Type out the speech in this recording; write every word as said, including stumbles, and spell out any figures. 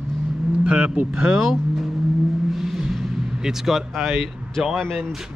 Purple pearl. It's got a diamond